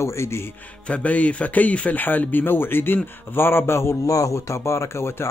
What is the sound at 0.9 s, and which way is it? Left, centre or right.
Speech, left.